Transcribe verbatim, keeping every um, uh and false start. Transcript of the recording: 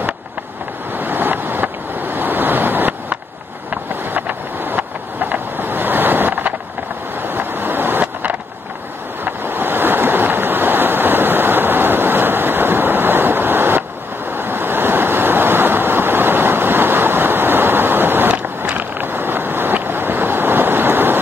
(no speech)